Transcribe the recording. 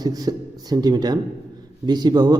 6 centimetre, BC বাহু।